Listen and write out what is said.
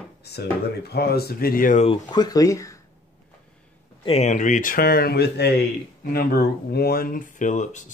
So let me pause the video quickly and return with a number 1 Phillips.